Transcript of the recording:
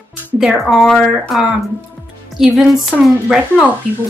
There are even some retinol people.